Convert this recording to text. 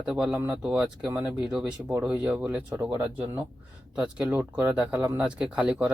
পারলাম না। তো আজকে মানে ভিডিও বেশি বড় হয়ে যাবে বলে ছোট করার জন্য তো আজকে লোড করা দেখালাম না, আজকে খালি করা।